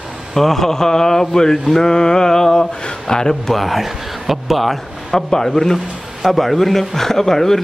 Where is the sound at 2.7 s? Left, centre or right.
Left.